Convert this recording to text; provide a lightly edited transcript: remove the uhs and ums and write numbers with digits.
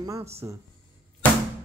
Maçã.